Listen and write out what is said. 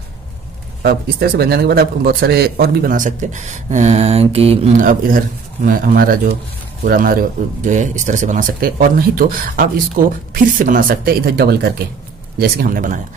अब इस तरह से बन जाने के बाद आप बहुत सारे और भी बना सकते हैं कि अब इधर हमारा जो पुराना जो है इस तरह से बना सकते हैं, और नहीं तो आप इसको फिर से बना सकते हैं इधर डबल करके, जैसे कि हमने बनाया।